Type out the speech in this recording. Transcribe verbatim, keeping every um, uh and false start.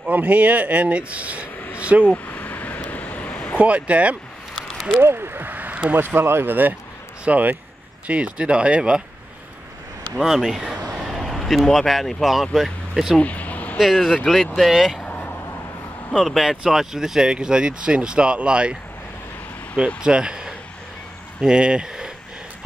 I'm here and it's still quite damp. Whoa! Almost fell over there. Sorry. Jeez, did I ever? Blimey. Didn't wipe out any plants, but there's some, there's a glid there. Not a bad size for this area because they did seem to start late. But uh, yeah.